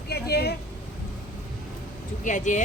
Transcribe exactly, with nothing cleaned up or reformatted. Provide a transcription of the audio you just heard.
કે છે? ચૂક્યા છે.